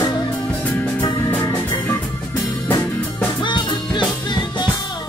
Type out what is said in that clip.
Where would you be now?